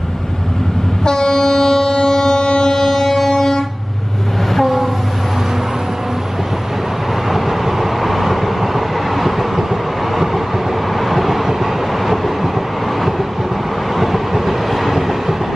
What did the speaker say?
(no speech)